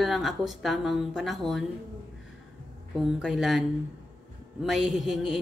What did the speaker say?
Lang ako sa tamang panahon kung kailan may hihingiin.